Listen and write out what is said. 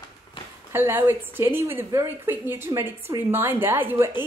Hello, it's Jenny with a very quick Nutrimetics reminder. You were